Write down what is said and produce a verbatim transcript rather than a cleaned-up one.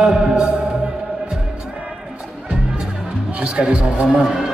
Jusqu'à des endroits moindres.